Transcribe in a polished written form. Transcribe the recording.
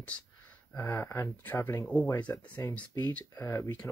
and traveling always at the same speed, we can